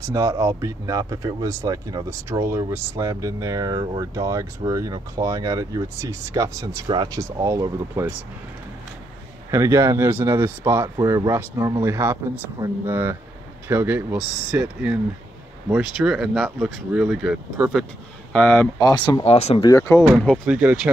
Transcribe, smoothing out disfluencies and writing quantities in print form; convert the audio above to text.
It's not all beaten up. If it was like, you know, the stroller was slammed in there or dogs were, you know, clawing at it, you would see scuffs and scratches all over the place. And again, there's another spot where rust normally happens when the tailgate will sit in moisture, and that looks really good. Perfect. Awesome, awesome vehicle, and hopefully you get a chance.